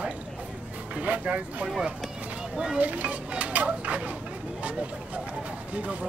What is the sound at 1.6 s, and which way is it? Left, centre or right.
Speech, centre.